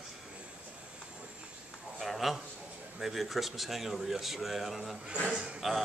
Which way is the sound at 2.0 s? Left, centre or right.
Centre.